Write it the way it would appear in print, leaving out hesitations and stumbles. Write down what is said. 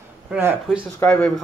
Please subscribe.